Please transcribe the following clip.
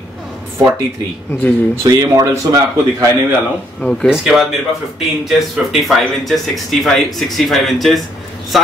43। जी जी। सो ये मॉडल्स तो मैं आपको दिखाने वाला हूँ। ओके। इसके बाद मेरे पास 50 inches, 55 inches, 65 inches.